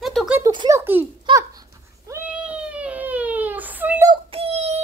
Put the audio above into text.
Kato, kato, Floki. Ha. Floki.